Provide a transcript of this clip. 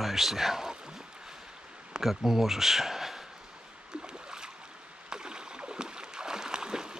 Стараешься, как можешь.